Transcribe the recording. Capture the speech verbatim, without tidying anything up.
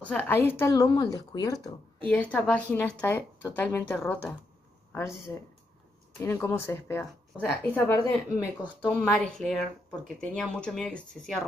O sea, ahí está el lomo al descubierto. Y esta página está totalmente rota. A ver si se... Miren cómo se despega. O sea, esta parte me costó mares leer porque tenía mucho miedo de que se siga.